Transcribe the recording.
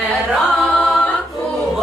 Року.